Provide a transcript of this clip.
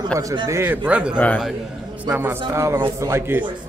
About your dead brother, though. Right. Like, it's not my style. I don't feel like it.